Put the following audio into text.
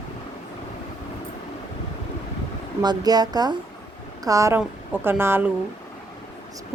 మగ్గాక కారం ఒక 4.